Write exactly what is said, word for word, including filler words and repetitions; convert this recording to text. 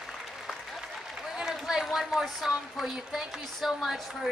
We're gonna play one more song for you. Thank you so much for.